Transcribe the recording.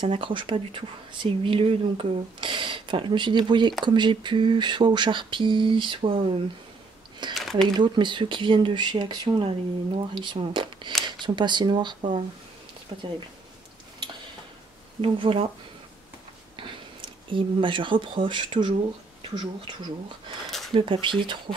Ça n'accroche pas du tout. C'est huileux, donc enfin, je me suis débrouillée comme j'ai pu, soit au Sharpie, soit avec d'autres, mais ceux qui viennent de chez Action, là, les noirs, ils sont pas assez noirs, c'est pas terrible. Donc voilà. Et bah, je reproche toujours, toujours, toujours le papier trop